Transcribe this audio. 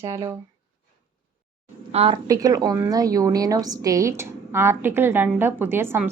Article 1, Union of State. Article 2, പുതിയ.